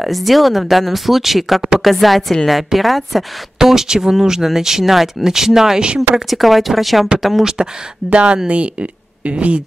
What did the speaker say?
Сделана в данном случае как показательная операция, то, с чего нужно начинать начинающим практиковать врачам, потому что данный вид